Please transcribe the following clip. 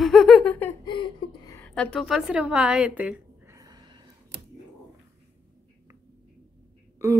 А то посрывает их.